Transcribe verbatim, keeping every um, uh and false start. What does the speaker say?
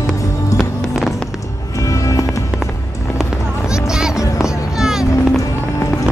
Вот это мне нравится.